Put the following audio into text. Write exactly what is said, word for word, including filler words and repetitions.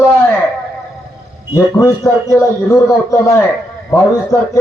आहे. एकवीस तारखेला येलूर गावठाण आहे. बावीस तारखेला.